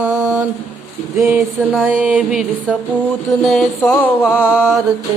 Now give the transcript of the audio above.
દેશના એ વીર સપૂતને 100 વાર.